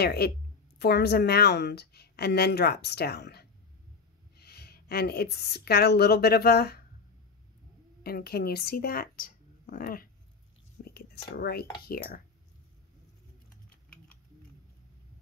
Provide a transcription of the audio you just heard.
It forms a mound and then drops down. And it's got a little bit of a, and can you see that? Let me get this right here.